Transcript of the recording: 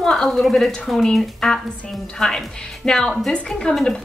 Want a little bit of toning at the same time. Now, this can come into